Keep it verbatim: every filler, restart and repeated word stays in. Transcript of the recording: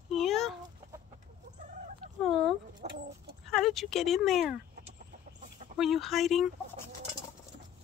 Yeah? Oh, how did you get in there? Were you hiding?